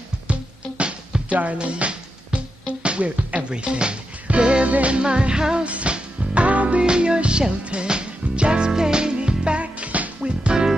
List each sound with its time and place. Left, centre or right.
0.3 s music: right
6.8 s music: right
10.2 s music: right